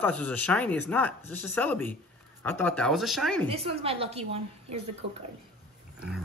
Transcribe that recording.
Thought this was a shiny. It's not. It's just a Celebi. I thought that was a shiny. This one's my lucky one. Here's the code card. All